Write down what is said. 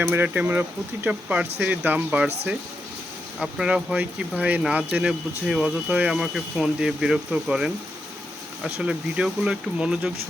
Camera ট্যামেরা প্রতিটা পার্টসেরই দাম বাড়ছে। আপনারা হয় কি ভাই না জেনে বুঝে অযথাই আমাকে ফোন দিয়ে বিরক্ত করেন। আসলে ভিডিওগুলো একটু মনোযোগ।